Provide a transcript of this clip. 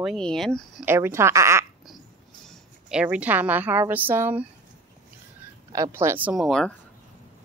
Going in every time I harvest some, I plant some more.